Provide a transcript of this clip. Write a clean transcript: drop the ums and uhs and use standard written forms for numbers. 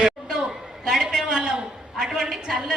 గడిపే వాళ్ళము. అటువంటి చల్ల.